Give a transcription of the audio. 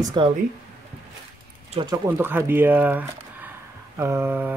Sekali, cocok untuk hadiah.